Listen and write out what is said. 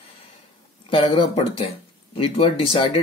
Paragraph पढ़ते हैं। It was decided.